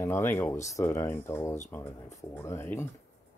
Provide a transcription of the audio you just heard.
And I think it was $13, might have been 14.